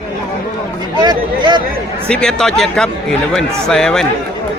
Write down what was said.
11-7ครับ 11-7.